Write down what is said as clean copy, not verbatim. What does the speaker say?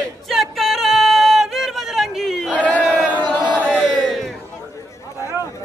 चक्कर वीर बजरंगी।